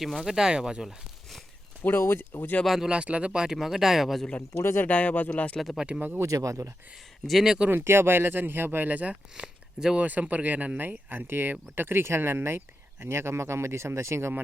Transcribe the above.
पाठीमागं डाव्या बाजूला. पुढं उजव्या बाजूला असला तर पाठीमागं डाव्या बाजूला आणि पुढं जर डाव्या बाजूला असला तर पाठीमागं उजव्या बाजूला, जेणेकरून त्या बैलाचा आणि ह्या बैलाचा जवळ संपर्क येणार नाही आणि ते टकरी खेळणार नाहीत आणि एकामेकामध्ये समजा शिंग.